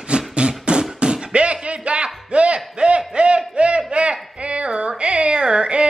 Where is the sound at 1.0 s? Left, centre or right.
Right.